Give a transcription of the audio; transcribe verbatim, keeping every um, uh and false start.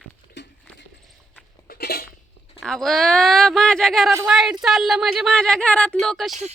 अव माझ्या घरात वाईट चाललं म्हणजे माझ्या घरात लोक.